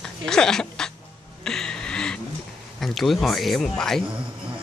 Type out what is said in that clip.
Ăn chuối hồi ỉa một bãi.